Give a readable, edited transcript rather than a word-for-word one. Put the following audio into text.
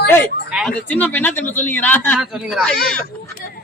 ஏய், அந்த சின்ன பையன் என்ன தெரியுமா சொல்லிங்கிறா? சொல்லிங்கிறா?